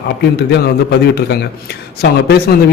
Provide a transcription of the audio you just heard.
அப்படின்றதையும் அவங்க வந்து பதிவிட்டிருக்காங்க. ஸோ அவங்க பேசின அந்த